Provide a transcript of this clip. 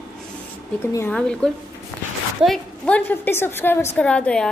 देखो यहाँ बिल्कुल तो एक 150 सब्सक्राइबर्स करा दो यार।